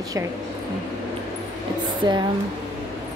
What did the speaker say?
Shirt. It's